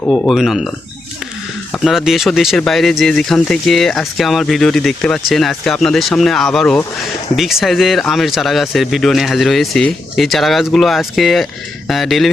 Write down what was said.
ও অভিনন্দন। আপনারা দেশ ও দেশের বাইরে যে যেখান থেকে আজকে আমার ভিডিওটি দেখতে পাচ্ছেন, আজকে আপনাদের সামনে আবারও বিগ সাইজের আমের চারা গাছের ভিডিও নিয়ে হাজির হয়েছি। এই চারা গাছগুলো আজকে ডেলিভারি।